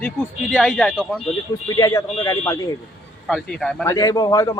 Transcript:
যদি খুব স্পিডে আই যায় তখন? যদি খুব স্পিডে আই যায় তখন তো গাড়ি পাল্টি খাইব। পাল্টি খায় মানে? পাল্টি খাইব, হয়তো।